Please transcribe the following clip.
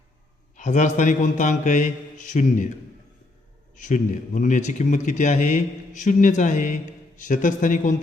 हजार स्थानी कोणता अंक आहे? शून्य, शून्य, म्हणून याची किंमत किती आहे? शून्यच आहे. शतकस्थानी कोणता?